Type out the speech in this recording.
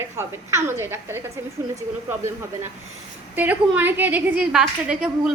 খাওয়াবেন, খাওয়ানো যায়, ডাক্তারের কাছে আমি শুনেছি কোনো প্রবলেম হবে না। তো এরকম অনেকেই দেখেছি বাচ্চাদেরকে ভুল।